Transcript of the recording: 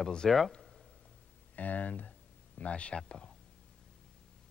00 and my chapeau.